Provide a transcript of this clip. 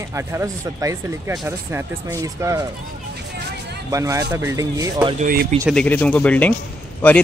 1827 से लेकर 1837 में इसका बनवाया था बिल्डिंग ये। और जो ये पीछे दिख रही है तुमको बिल्डिंग, और ये।